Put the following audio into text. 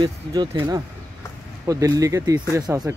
जो थे ना वो दिल्ली के तीसरे शासक।